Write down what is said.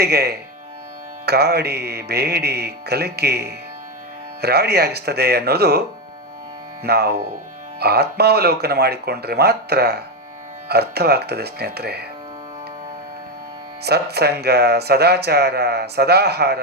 ಕಾಡಿ ಬೇಡಿ ಕಲಕಿ ರಾಡಿಯಾಗಿಸ್ತದೆ ಅನ್ನೋದು ನಾವು ಆತ್ಮಾವಲೋಕನ ಮಾಡಿಕೊಂಡ್ರೆ ಮಾತ್ರ ಅರ್ಥವಾಗ್ತದೆ ಸ್ನೇಹಿತರೆ. ಸತ್ಸಂಗ, ಸದಾಚಾರ, ಸದಾಹಾರ.